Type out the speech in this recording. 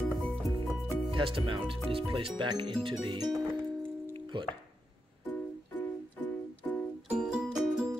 Test amount is placed back into the hood.